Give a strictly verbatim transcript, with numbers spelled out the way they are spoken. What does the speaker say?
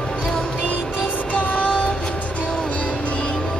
Don't be discouraged, no, I mean.